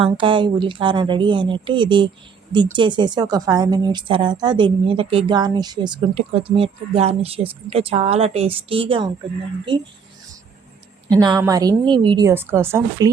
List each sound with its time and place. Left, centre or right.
0.0 s a woman's voice: right
11.1 s a woman's voice: centre